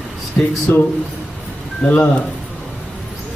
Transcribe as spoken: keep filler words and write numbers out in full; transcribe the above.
Sticks మళ్ళా.